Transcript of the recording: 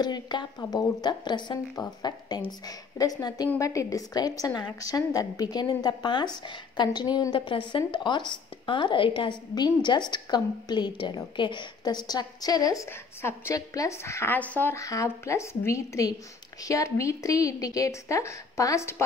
Recap about the present perfect tense. It is nothing but it describes an action that began in the past, continue in the present, or it has been just completed. Okay, the structure is subject plus has or have plus V3. Here V3 indicates the past.